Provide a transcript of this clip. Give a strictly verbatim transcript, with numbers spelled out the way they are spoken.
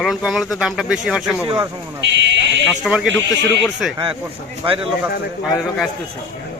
ফলন কম হলে তো দামটা বেশি হওয়ার সম্ভাবনা। হওয়ার সম্ভাবনা আছে। কাস্টমার কি ঢুকতে শুরু করছে? হ্যাঁ, করছে, বাইরের লোক আছে। বাইরের লোক আসতেছে।